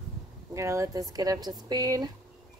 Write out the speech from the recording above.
I'm gonna let this get up to speed.